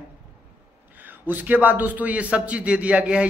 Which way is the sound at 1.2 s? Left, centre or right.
Right.